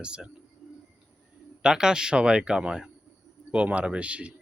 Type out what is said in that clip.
টাকা সবাই কামায়, কম আর বেশি।